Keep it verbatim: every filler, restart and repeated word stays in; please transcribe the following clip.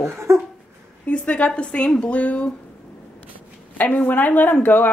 He's got the same blue. I mean, when I let him go